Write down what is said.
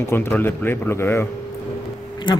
Un control de play por lo que veo. Ah,